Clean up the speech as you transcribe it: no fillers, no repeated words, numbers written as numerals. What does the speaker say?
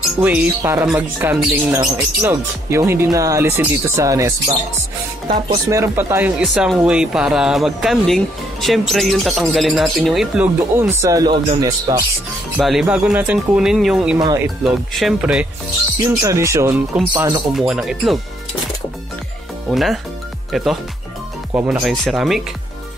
Way para mag-candling ng itlog, yung hindi na alisin dito sa nest box. Tapos meron pa tayong isang way para mag-candling, syempre yung tatanggalin natin yung itlog doon sa loob ng nest box. Bali, bago natin kunin yung mga itlog, syempre yung tradisyon kung paano kumuha ng itlog. Una, ito, kuha muna kayong ceramic.